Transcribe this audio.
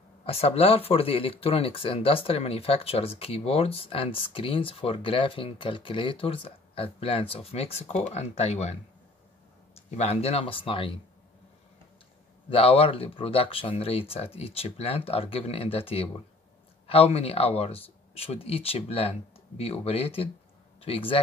A supplier for the electronics industry manufactures keyboards and screens for graphing calculators at plants of Mexico and Taiwan. يبقى عندنا مصنعين. The hourly production rates at each plant are given in the table. How many hours should each plant be operated to exactly